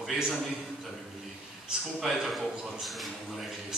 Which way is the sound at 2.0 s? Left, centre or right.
Centre.